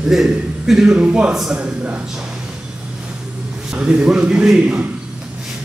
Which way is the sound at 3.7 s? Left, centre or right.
Centre.